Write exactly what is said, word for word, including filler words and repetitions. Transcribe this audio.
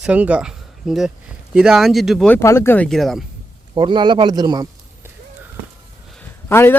செங்கா இந்த இதை ஆஞ்சிட்டு போய் பழுக்க வைக்கிறதாம். ஒரு நாளில் பழுத்துருமாம். ஆனால் இதை.